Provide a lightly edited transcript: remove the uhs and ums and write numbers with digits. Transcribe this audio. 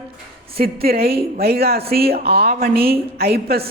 Chithirai, Vaikasi, Avani, Aippasi.